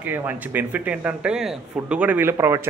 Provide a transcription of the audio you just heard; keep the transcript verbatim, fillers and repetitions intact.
మంచి బెనిఫిట్ ఏంటంటే ఫుడ్ కూడా వీళ్ళే ప్రొవైడ్.